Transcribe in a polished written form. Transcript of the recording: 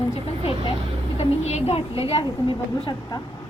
पण सेट आहे. तिथं मी ही एक घातलेली आहे, तुम्ही बघू शकता.